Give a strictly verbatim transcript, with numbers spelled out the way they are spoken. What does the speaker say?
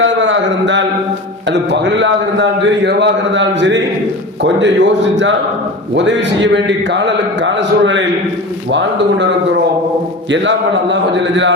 இருந்தால், அது பகலிலாக இருந்தாலும் சரி இரவாக இருந்தாலும் சரி, கொஞ்சம் யோசிச்சா உதவி செய்ய வேண்டிய கால கால சூழ்நிலையில் வாழ்ந்து கொண்டிருக்கிறோம். எல்லாம் வல்ல அல்லாஹ் ஜல்ல.